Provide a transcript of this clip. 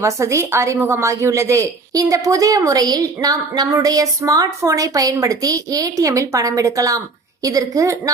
வசதி அறிமுகமாகியுள்ளது. இந்த புதிய முறையில் நாம் நம்முடைய ஸ்மார்ட் போனை பயன்படுத்தி ஏடிஎம்மில் பணம் எடுக்கலாம். இதற்கு